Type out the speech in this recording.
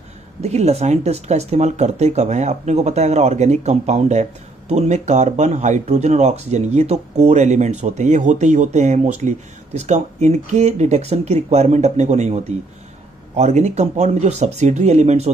देखिए लसाइन टेस्ट का इस्तेमाल करते कब हैं, अपने को पता है अगर ऑर्गेनिक कंपाउंड है तो उनमें कार्बन, हाइड्रोजन और ऑक्सीजन ये तो कोर एलिमेंट्स होते हैं, ये होते ही होते हैं मोस्टली, तो इसका इनके डिटेक्शन की रिक्वायरमेंट अपने को नहीं होती। ऑर्गेनिक कंपाउंड में जो सब्सिडरी एलिमेंट्स